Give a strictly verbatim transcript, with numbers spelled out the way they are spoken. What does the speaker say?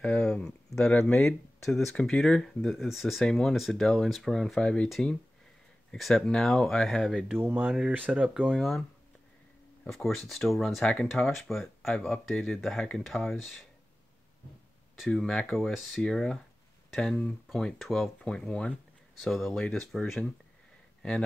Um, that I've made to this computer. It's the same one, it's a Dell Inspiron five eighteen, except now I have a dual monitor setup going on. Of course, it still runs Hackintosh, but I've updated the Hackintosh to macOS Sierra ten point twelve point one, so the latest version. And